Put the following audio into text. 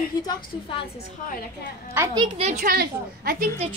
He talks too fast. It's hard. I can't. I think they're trying to.